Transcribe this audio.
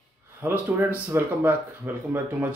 Hello students, welcome back to my